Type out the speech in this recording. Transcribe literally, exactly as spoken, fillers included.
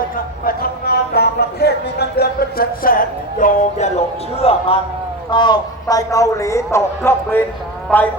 ไปทำงานต่างประเทศมีเงินเดือนเป็นแสนๆโยมอย่าหลงเชื่อมันเอาไปเกาหลีตกเครื่องบินไป